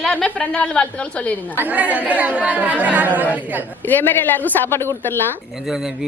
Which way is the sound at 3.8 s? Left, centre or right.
Left.